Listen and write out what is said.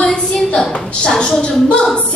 温馨的闪烁着梦想。